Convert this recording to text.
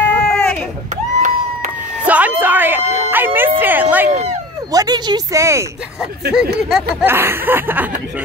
So I'm sorry, I missed it. Like, what did you say?